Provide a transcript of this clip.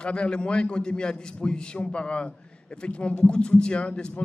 Travers les moyens qui ont été mis à disposition par effectivement beaucoup de soutien, des sponsors.